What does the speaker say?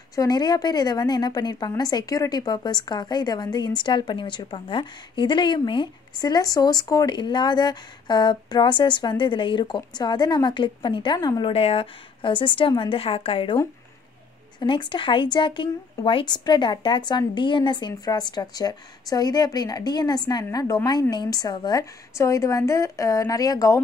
So நிறையா பேர் இதை வந்து என்ன பண்ணியிருப்பாங்கன்னா, செக்யூரிட்டி பர்பஸ்க்காக இதை வந்து இன்ஸ்டால் பண்ணி வச்சுருப்பாங்க. இதுலேயுமே சில சோர்ஸ் கோட் இல்லாத ப்ராசஸ் வந்து இதில் இருக்கும். ஸோ அதை நம்ம கிளிக் பண்ணிட்டா நம்மளுடைய சிஸ்டம் வந்து ஹேக் ஆகிடும். So next, hijacking widespread attacks on DNS infrastructure. So இது எப்படின்னா, டிஎன்எஸ்னால் என்னென்னா domain name server. So இது வந்து நிறைய கவர்மெண்ட்